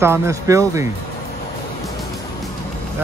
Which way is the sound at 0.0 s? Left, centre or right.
Centre.